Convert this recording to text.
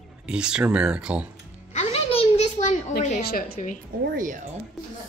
Easter miracle. I'm going to name this one Oreo. Okay, show it to me. Oreo.